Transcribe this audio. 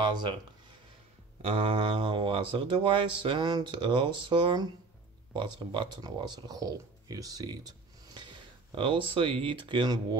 Laser device and also laser button, laser hole, you see it. Also it can